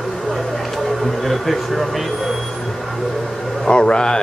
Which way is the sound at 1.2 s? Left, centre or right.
Centre.